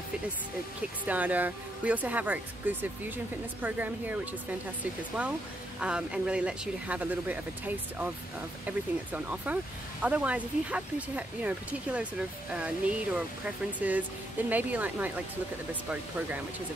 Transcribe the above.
Fitness Kickstarter. We also have our exclusive Fusion Fitness program here, which is fantastic as well, and really lets you to have a little bit of a taste of everything that's on offer. Otherwise, if you have particular sort of need or preferences, then maybe you might like to look at the bespoke program, which is